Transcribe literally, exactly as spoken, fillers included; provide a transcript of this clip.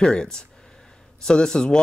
Periods. So this is